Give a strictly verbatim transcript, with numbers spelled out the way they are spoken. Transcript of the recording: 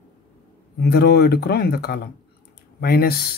இந்த ரோ எடுக்கிறோம், இந்த காலம் மைனஸ்.